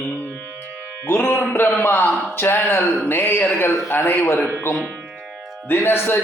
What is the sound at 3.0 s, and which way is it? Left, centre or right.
Music, left.